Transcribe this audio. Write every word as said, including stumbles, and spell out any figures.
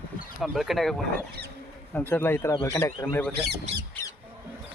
ನಾನು ಬೆಳ್ಕಂಡೆ ಹಾಕಕ್ಕೆ ಬಂದಿದ್ದೆ. ನಮ್ಮ ಸೈಡೆಲ್ಲ ಈ ಥರ ಬೆಳ್ಕಂಡೆ ಹಾಕ್ತಾರೆ ಮಳೆ ಬಂದರೆ.